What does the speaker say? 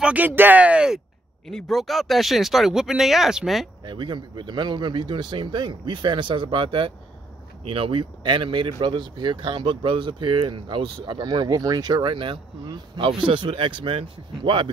Fucking dead. And he broke out that shit and started whipping their ass, man. And the men are gonna be doing the same thing. We fantasize about that. You know, we animated brothers up here, comic book brothers up here, and I'm wearing a Wolverine shirt right now. I'm obsessed with X-Men. Why?